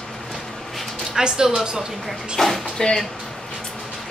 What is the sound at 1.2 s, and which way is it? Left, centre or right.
Speech, centre.